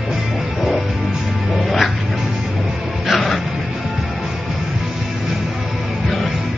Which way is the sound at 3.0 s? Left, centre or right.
Centre.